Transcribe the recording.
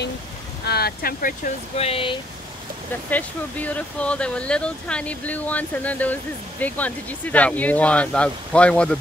Temperature was great. The fish were beautiful. There were little tiny blue ones, and then there was this big one. Did you see that huge one? That was probably one of the